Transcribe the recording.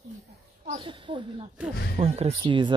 А, це сходина. Ой, красиві.